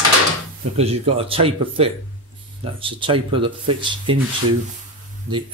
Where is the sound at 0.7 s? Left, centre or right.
Centre.